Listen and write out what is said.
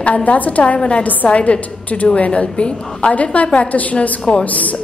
And that's a time when I decided to do NLP. I did my practitioner's course.